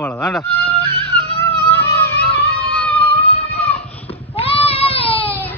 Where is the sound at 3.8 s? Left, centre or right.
Centre.